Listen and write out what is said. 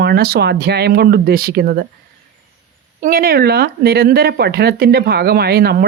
സ്വാധ്യായം കൊണ്ട് ഉദ്ദേശിക്കുന്നത്. ഇങ്ങനെയുള്ള നിരന്തര പഠനത്തിന്റെ ഭാഗമായി നമ്മൾ.